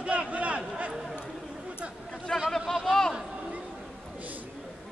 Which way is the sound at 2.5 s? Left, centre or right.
Centre.